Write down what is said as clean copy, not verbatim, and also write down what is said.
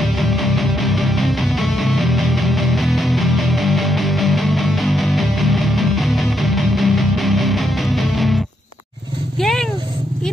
Gengs,